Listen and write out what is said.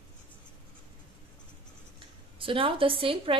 So now the sale price.